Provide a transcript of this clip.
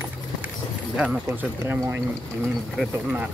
Ya nos concentremos en retornar.